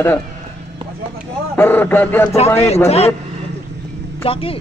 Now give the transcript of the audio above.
Ada pergantian pemain wasit. Jaki.